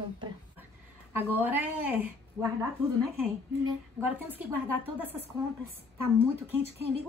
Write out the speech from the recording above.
Compra. Agora é guardar tudo, né, Ken? Né? Agora temos que guardar todas essas compras. Tá muito quente, quem liga.